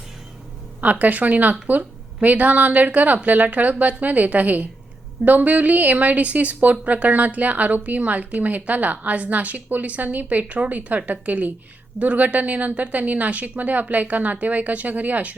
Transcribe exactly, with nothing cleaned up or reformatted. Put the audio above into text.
आकाशवाणी नागपूर, मेधा नांदेडकर आपल्याला ठळक बातम्या देत आहे. Dombivli M I D C स्फोट प्रकरणातल्या आरोपी मालती मेहताला आज नाशिक पोलिसांनी पेठरोड इथं अटक केली. दुर्घटनेनंतर त्यांनी नाशिकमध्ये आपल्या एका नातेवाईकाच्या घरी आश्रय.